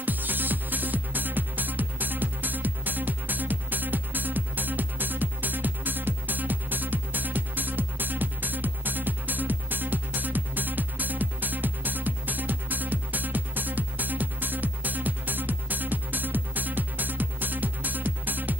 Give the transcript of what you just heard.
(no speech)